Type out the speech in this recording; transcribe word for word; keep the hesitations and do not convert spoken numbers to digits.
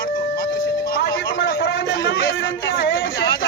मात्र शेतीमालाचा भाव माझी तुम्हाला सर्वांना नम्र विनंती आहे. आज.